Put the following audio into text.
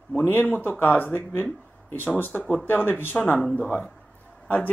মনের মতো কাজ দেখবেন, এই সমস্ত করতে আমাদের ভীষণ আনন্দ হয়। আর।